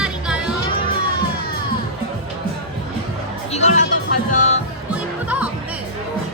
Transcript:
이거라도 가져. 어, 이쁘다. 근데.